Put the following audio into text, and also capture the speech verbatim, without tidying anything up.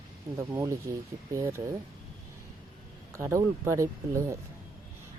இந்த மூலிகைக்கு பேர். கடவுள் படைப்பில்.